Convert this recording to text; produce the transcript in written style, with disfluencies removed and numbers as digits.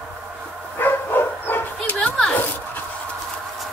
Hey, Wilma.